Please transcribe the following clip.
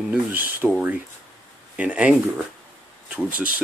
News story in anger towards the